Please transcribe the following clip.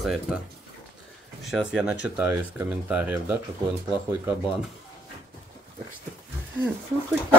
Это. Сейчас я начитаю из комментариев, да, какой он плохой кабан. Так что вот такие.